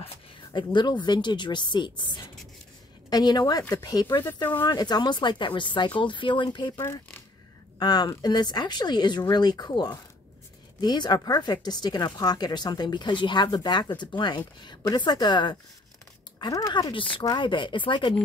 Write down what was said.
Like little vintage receipts. And you know what? The paper that they're on, it's almost like that recycled feeling paper. And this actually is really cool. These are perfect to stick in a pocket or something because you have the back that's blank, but it's like a, I don't know how to describe it. It's like a